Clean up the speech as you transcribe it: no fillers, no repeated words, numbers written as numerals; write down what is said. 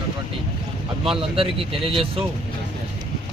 అభిమానులందరికీ తెలియజేస్తూ.